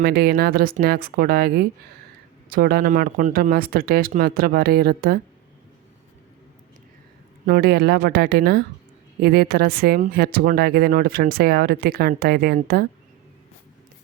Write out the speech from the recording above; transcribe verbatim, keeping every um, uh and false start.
ಆಮೇಲೆ ಏನಾದರೂ ಸ್ನ್ಯಾಕ್ಸ್ ಕೂಡ ಆಗಿ ಚೂಡಾನ ಮಾಡಿಕೊಂಡ್ರೆ ಮಸ್ತ್ ಟೇಸ್ಟ್ ಮಾತ್ರ ಭಾರಿ ಇರುತ್ತೆ. ನೋಡಿ, ಎಲ್ಲ ಬಟಾಟಿನ ಇದೇ ಥರ ಸೇಮ್ ಹೆಚ್ಕೊಂಡಾಗಿದೆ. ನೋಡಿ ಫ್ರೆಂಡ್ಸ, ಯಾವ ರೀತಿ ಕಾಣ್ತಾ ಇದೆ ಅಂತ.